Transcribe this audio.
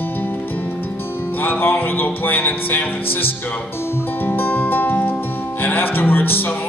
Not long ago playing in San Francisco, and afterwards some